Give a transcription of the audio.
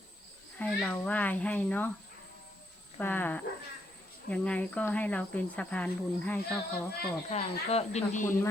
ให้เราไหว้ให้เนาะ ว่า ยังไงก็ให้เราเป็นสะพานบุญให้ก็ขอขอบ ค่ะก็ยินดี พระคุณ